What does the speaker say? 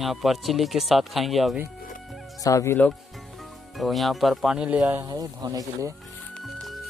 यहाँ पर चिली के साथ खाएंगे अभी सभी लोग। तो यहाँ पर पानी ले आया है धोने के लिए।